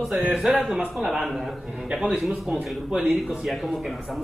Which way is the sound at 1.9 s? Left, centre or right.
Right.